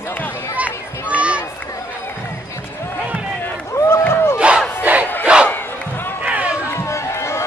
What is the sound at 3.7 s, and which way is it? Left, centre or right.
Run, left.